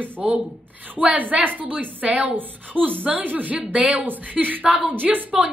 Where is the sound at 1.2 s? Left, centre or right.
Right.